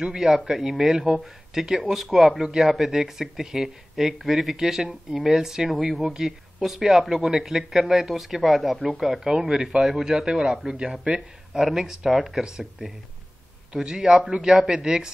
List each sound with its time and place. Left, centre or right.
0.0 s speech: centre
11.1 s speech: centre